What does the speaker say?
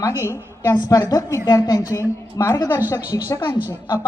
मागे त्या स्पर्धक विद्यार्थ्यांचे, मार्गदर्शक शिक्षकांचे.